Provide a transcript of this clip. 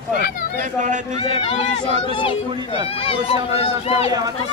Même dans la deuxième position, attention Pauline, resserre dans les intérieurs, attention.